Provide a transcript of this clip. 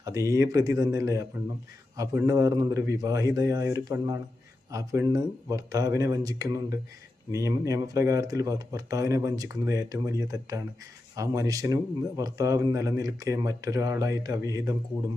അതേ പ്രതി തന്നെയല്ലേ ആ പെണ്ണും. ആ പെണ്ണ് വേറൊന്നുമല്ല, ഒരു വിവാഹിതയായ ഒരു പെണ്ണാണ്. ആ പെണ്ണ് ഭർത്താവിനെ വഞ്ചിക്കുന്നുണ്ട്. നിയമപ്രകാരത്തിൽ ഭർത്താവിനെ വഞ്ചിക്കുന്നത് ഏറ്റവും വലിയ തെറ്റാണ്. ആ മനുഷ്യനും ഭർത്താവും നിലനിൽക്കെ മറ്റൊരാളായിട്ട് അവിഹിതം കൂടുമ്പോൾ.